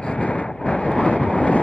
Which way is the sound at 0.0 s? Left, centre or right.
Left.